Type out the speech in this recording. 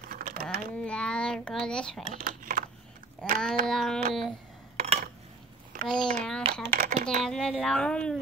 Now go this way. Long, go down, have to go down the long.